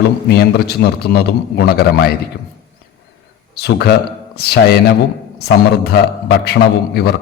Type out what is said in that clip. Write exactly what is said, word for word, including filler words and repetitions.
നിയന്ത്രിച്ചു നിർത്തുന്നതും ഗുണകരമായിരിക്കും. സുഖ ശയനവും സമൃദ്ധ ഭക്ഷണവും ഇവർക്ക്.